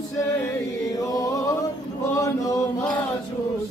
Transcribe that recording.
Σε Υιόν ονομάζουσαι.